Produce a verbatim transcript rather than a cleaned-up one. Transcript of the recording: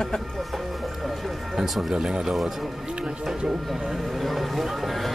Wenn es mal wieder länger dauert.